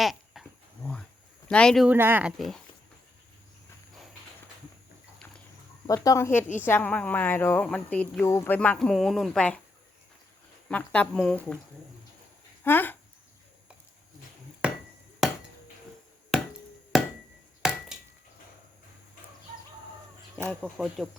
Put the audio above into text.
โอ้ย ไหนดูหน้าสิ บ่ต้องเฮ็ดอีสังมากมายดอก มันติดอยู่ ไปหมักหมูนู่นไป หมักตับหมูพู้น ฮะ ยายก็ขอจบ